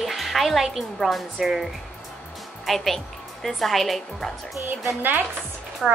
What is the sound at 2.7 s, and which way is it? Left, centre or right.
A woman's voice, centre.